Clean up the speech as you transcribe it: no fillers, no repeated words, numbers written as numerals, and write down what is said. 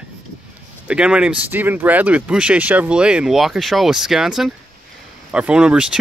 Again, my name is Stephen Bradley with Boucher Chevrolet in Waukesha, Wisconsin. Our phone number is